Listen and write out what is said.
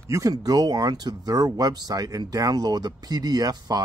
You can go on to their website and download the PDF file.